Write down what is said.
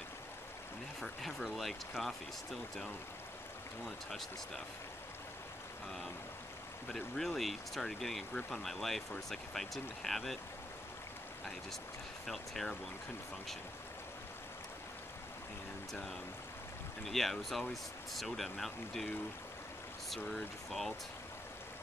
Never ever liked coffee, still don't. Don't want to touch the stuff. But it really started getting a grip on my life where it's like if I didn't have it, I just felt terrible and couldn't function. And yeah, it was always soda, Mountain Dew, Surge, Vault.